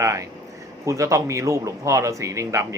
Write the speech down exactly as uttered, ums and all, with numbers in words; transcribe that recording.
ได้ คุณก็ต้องมีรูปหลวงพ่อฤาษีลิงดำ